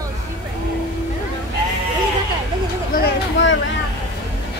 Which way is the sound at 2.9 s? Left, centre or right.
Left.